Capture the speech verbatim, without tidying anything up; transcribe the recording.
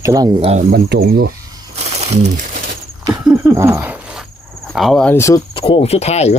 กำลังอ่าบรรจงอยู่ อืม อ่า เอาอันนี้สุดโค้งสุดท้าย